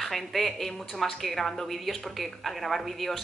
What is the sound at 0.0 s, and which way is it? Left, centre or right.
Speech, centre.